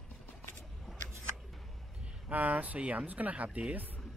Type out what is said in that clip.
So yeah, I'm just gonna have this.